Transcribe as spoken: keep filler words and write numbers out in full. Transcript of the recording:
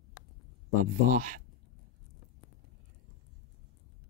Bavaht.